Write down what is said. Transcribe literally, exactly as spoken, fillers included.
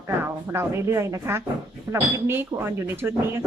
กล่าวเราเรื่อยๆนะคะสำหรับคลิปนี้ครูออนอยู่ในชุดนี้ก็